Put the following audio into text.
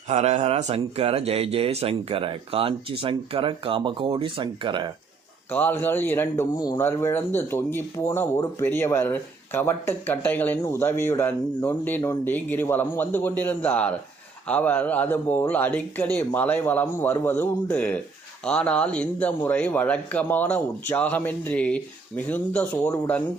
ஹரஹர சங்கர ஜெய ஜெய சங்கர, காஞ்சி சங்கர காமகோடி சங்கர. கால்கள் இரண்டும் உணர்விழந்து தொங்கிப்போன ஒரு பெரியவர் கவட்டுக் கட்டைகளின் உதவியுடன் நொண்டி நொண்டி கிரிவலம் வந்து கொண்டிருந்தார். அவர் அதுபோல் அடிக்கடி மலைவலம் வருவது உண்டு. ஆனால் இந்த முறை வழக்கமான உற்சாகமின்றி மிகுந்த சோர்வுடன்.